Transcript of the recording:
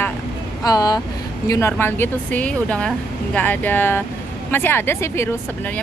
New normal gitu sih, udah nggak ada, masih ada sih virus sebenarnya.